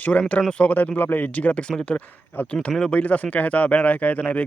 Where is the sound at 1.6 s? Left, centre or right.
Left.